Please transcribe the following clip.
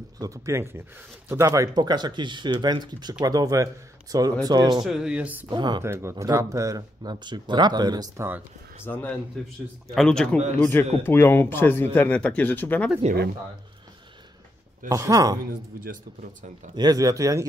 To pięknie. To dawaj, pokaż jakieś wędki przykładowe, co... Ale tu jeszcze jest sporo tego. Traper na przykład. Traper? Tam jest tak. Zanęty wszystkie. A ludzie kupują przez internet takie rzeczy, bo ja nawet nie wiem. No tak. Aha. Minus 20%. Jezu, ja